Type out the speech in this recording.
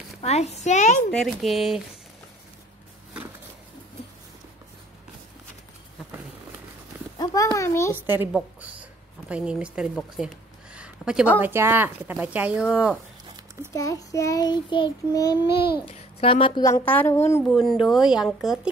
Mystery guest. Apa nih? Apa, Mami? Mystery box. Apa ini mystery boxnya? Apa coba baca? Kita baca yuk. Selamat ulang tahun Bundo yang ke